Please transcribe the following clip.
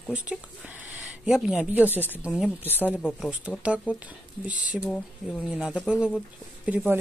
Кустик. Я бы не обиделась, если бы мне бы прислали бы просто вот так вот, без всего. Его не надо было вот переваливать.